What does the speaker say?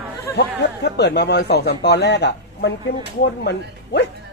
เพราะแค่เปิดมาประมาณ2-3ตอนแรกอ่ะมันเข้มข้นมันเว้ย